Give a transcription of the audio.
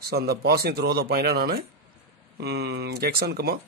So அந்த passing through the பாயிண்டை நான் x1 comma.